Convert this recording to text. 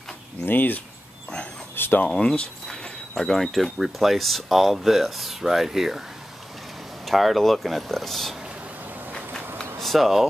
And these stones are going to replace all this right here. Tired of looking at this. So